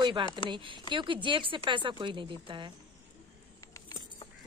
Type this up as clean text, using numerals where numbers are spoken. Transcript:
कोई बात नहीं, क्योंकि जेब से पैसा कोई नहीं देता है।